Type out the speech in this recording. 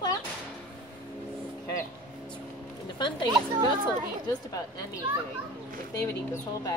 Okay. And the fun thing is goats will eat just about anything. Like they would eat this whole bag.